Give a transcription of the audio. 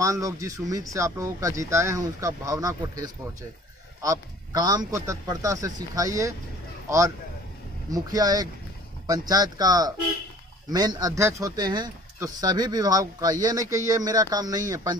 लोग जिस उम्मीद से आप लोगों का जिताए हैं उसका भावना को ठेस पहुंचे। आप काम को तत्परता से सिखाइए। और मुखिया एक पंचायत का मेन अध्यक्ष होते हैं, तो सभी विभागों का, ये नहीं कि ये मेरा काम नहीं है।